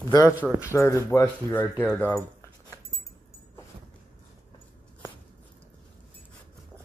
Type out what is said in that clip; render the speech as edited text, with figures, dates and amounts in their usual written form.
That's an excited Westie right there, dog.